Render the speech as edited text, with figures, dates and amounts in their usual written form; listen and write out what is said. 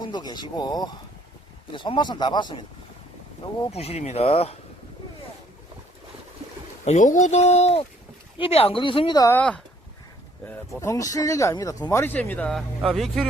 분도 계시고, 근데 손맛은 다 봤습니다. 요거 부실입니다. 요거도 입에 안 걸리습니다. 예, 보통 실력이 아닙니다. 두 마리째입니다. 아, 빅토리.